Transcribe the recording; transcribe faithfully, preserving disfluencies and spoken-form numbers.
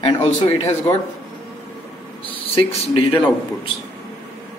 And also it has got six digital outputs.